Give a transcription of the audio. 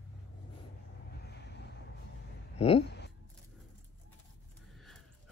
Hmm?